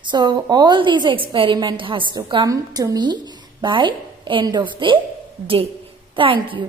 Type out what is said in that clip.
So all these experiment has to come to me by end of the day. Thank you.